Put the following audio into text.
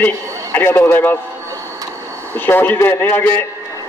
ありがとうございます。消費税値上げ。